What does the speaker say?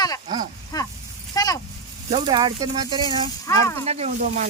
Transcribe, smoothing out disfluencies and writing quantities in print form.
हा. हा, चला. तेवढी अडचण मात्र आहे ना, अडचण नका येऊन देऊ मला.